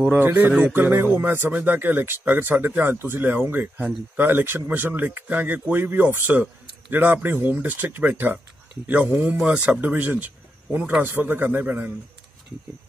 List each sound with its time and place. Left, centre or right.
0.1 s speech: right
0.7 s speech: right